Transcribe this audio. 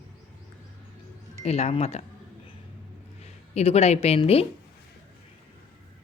ఇలా అన్నమాట. ఇది కూడా అయిపోయింది.